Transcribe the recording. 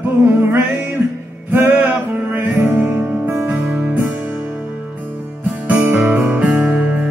Purple rain, purple rain.